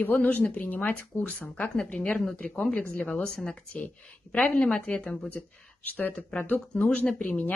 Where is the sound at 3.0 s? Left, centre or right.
Left.